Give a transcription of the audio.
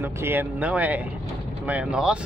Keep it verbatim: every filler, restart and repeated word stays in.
Que não é, não é nosso.